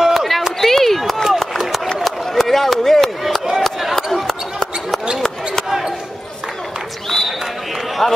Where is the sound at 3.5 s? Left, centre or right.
Centre.